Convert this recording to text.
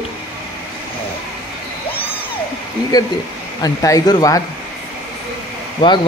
की करते? आणि टायगर, वाघ, वाघ.